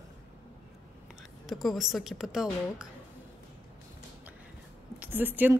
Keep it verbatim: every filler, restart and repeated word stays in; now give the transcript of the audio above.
Такой высокий потолок. Тут за стенкой.